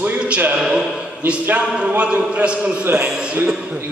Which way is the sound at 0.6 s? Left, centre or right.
Centre.